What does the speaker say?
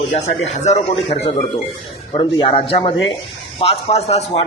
ज्यासाठी हजारो कोटी खर्च करतो, परंतु या राज्यामध्ये 5-5 तास वाट.